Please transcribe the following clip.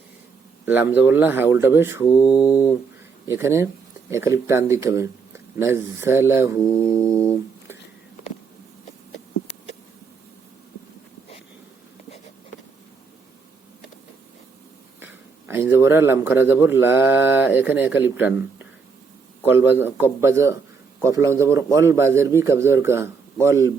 লাম জবর লা, হা উল্টা পেশ হু, এখানে একালিপ টান দিতে হবে, নাজ্জালাহু। আইন জবর লাম খারা জবর লা, এখানে একালিপ টান। কল কফ লাম জবর কল, বাজের বি কাব জবর কা কল।